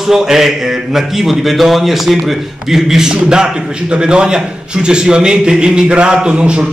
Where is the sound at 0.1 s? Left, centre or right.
Centre.